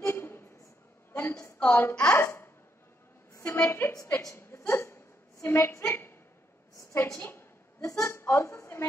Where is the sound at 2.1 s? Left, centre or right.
Left.